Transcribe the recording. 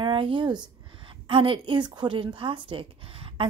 I use. And it is coated in plastic. And